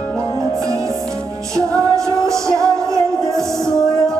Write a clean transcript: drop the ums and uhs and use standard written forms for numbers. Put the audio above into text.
我自私抓住想念的所有。